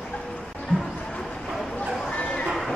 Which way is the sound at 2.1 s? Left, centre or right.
Left.